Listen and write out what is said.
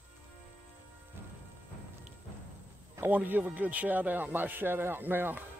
I want to give a good shout out, nice shout out now.